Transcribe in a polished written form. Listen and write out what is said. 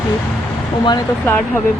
ওমানে তো ফ্লাড হবে।